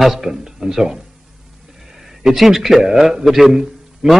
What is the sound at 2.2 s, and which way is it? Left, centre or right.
A man's voice, centre.